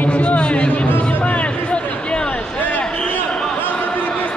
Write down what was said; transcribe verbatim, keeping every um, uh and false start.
Чё, я не понимаю, что ты делаешь, а?